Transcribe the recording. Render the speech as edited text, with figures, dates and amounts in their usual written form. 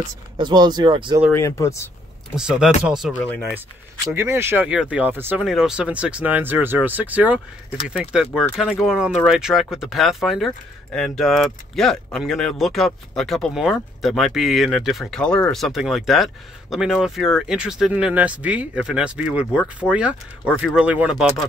As well as your auxiliary inputs. So that's also really nice. So give me a shout here at the office, 780-769-0060, if you think that we're kind of going on the right track with the Pathfinder. And yeah, I'm going to look up a couple more that might be in a different color or something like that. Let me know if you're interested in an SV, if an SV would work for you, or if you really want to bump up.